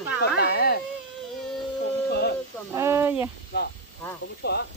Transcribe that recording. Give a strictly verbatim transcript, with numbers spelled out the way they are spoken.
Ơ dạ.